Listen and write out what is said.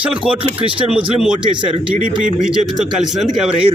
లక్షల కోట్లు క్రిస్టియన్ ముస్లిం ఓటేశారు. టీడీపీ బీజేపీతో కలిసినందుకు ఎవరు వేయరు.